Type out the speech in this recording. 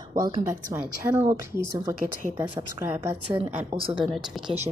Welcome back to my channel. Please don't forget to hit that subscribe button and also the notification.